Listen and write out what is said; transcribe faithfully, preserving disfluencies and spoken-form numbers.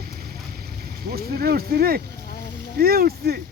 উঠছি রে, উঠছি রে, ই উঠছি।